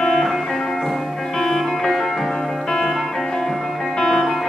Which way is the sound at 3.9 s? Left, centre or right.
Centre.